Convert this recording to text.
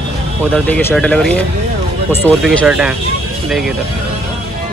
उधर देखिए शर्टें लग रही हैं, वो 100 रुपये की शर्ट हैं। देखिए इधर।